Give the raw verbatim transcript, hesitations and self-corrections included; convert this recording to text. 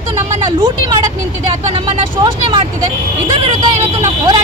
ನಮ್ಮನ್ನ ಲೂಟಿ ಮಾಡಕ್ ನಿಂತಿದೆ ಅಥವಾ ನಮ್ಮನ್ನ ಶೋಷಣೆ ಮಾಡ್ತಿದೆ. ಇದರ ವಿರುದ್ಧ ಇವತ್ತು ನಾವು ಹೋರಾಟ.